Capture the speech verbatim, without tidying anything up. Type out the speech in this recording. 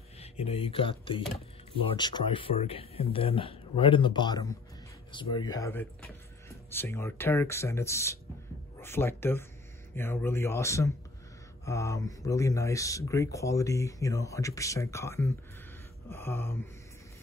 You know, you got the large Triferg, and then right in the bottom is where you have it saying Arc'teryx, and it's reflective, you know, really awesome, um, really nice, great quality, you know, one hundred percent cotton. Um,